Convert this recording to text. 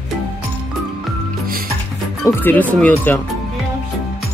起きてる？すみおちゃん。